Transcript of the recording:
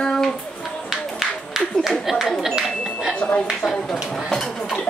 Sakay ka.